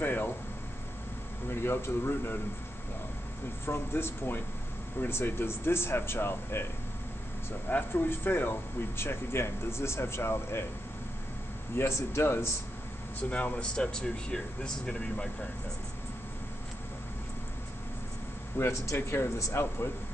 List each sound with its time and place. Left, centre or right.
0.0 s speech: left
1.5 s speech: left
3.6 s speech: left
7.9 s speech: left
11.7 s speech: left
13.3 s speech: left
13.7 s speech: centre
18.6 s speech: left